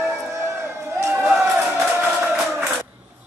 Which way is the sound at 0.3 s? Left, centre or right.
Right.